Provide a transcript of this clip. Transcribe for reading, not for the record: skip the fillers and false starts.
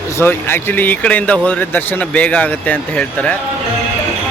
So actually ಈ ಕಡೆಯಿಂದ ಹೋದರೆ ದರ್ಶನ ಬೇಗ ಆಗುತ್ತೆ ಅಂತ ಹೇಳ್ತಾರೆ.